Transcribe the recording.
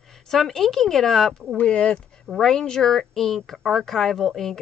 So I'm inking it up with Ranger ink, archival ink.